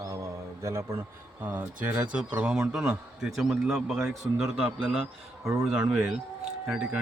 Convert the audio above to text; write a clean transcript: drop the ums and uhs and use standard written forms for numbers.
ज्याला आपण चेहऱ्याचं प्रभाव म्हणतो ना, त्याच्यामधला बघा एक सुंदरता आपल्याला हळूहळू जाणवेल या ठिकाणी.